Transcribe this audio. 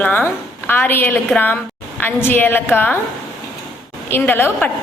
6-7 gram, 5 ஏலக்காய், இந்த அளவு பட்டை.